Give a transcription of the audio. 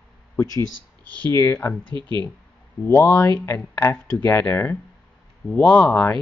which is here I'm taking Y and F together, Y.